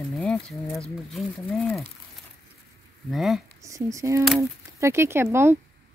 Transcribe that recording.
Semente, as mudinhas também, ó. Né? Sim, senhora. Pra que que é bom?